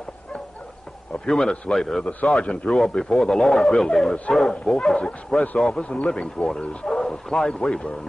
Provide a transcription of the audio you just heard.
A few minutes later, the sergeant drew up before the log building that served both as express office and living quarters for Clyde Wayburn